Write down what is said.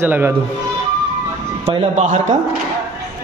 लगा दो, पहला बाहर का।